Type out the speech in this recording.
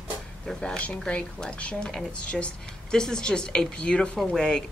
Their Fashion Gray collection, and it's just, this is just a beautiful wig.